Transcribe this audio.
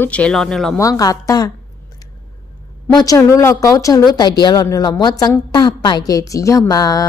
Chế lò nữa là mua gà ta mua cho lú lo có cho lú tại địa lò nữa là mua trắng ta bài về chỉ do mà.